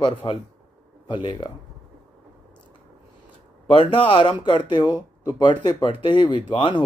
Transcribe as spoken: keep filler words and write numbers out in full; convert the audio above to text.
पर फल फलेगा। पढ़ना आरंभ करते हो तो पढ़ते पढ़ते ही विद्वान हो।